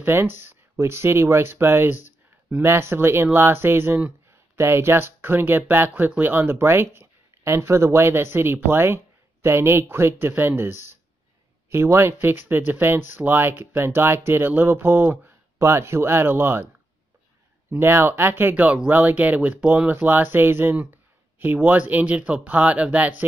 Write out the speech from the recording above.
Defense, which City were exposed massively in last season. They just couldn't get back quickly on the break, and for the way that City play, they need quick defenders. He won't fix the defense like Van Dijk did at Liverpool, but he'll add a lot. Now, Ake got relegated with Bournemouth last season. He was injured for part of that season.